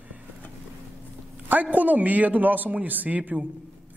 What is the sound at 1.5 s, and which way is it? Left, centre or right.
A man's voice, right.